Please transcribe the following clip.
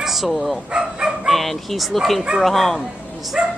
soul, and he's looking for a home. He's